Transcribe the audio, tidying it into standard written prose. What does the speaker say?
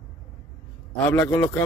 Habla con los